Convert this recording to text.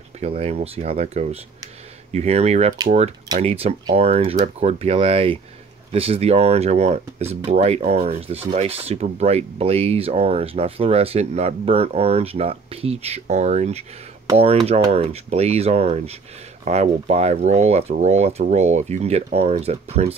PLA, and we'll see how that goes. You hear me, Repkord? I need some orange Repkord PLA. This is the orange I want. This bright orange. This nice, super bright blaze orange. Not fluorescent, not burnt orange, not peach orange. Orange, orange, blaze orange. I will buy roll after roll after roll if you can get orange that prints